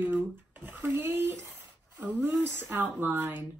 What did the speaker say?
To create a loose outline.